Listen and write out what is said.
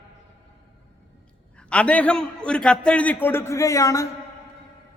അദ്ദേഹം ഒരു കത്തെഴുതി കൊടുക്കുകയാണ്.